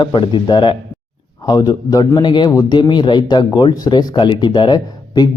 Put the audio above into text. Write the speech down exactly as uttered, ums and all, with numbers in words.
ಪಡೆದಿದ್ದಾರೆ. ಹೌದು, ದೊಡ್ಡಮನೆಗೆ ಉದ್ಯಮಿ ರೈತ ಗೋಲ್ಡ್ ಸುರೇಶ್ ಕಾಲಿಟ್ಟಿದ್ದಾರೆ. ಬಿಗ್.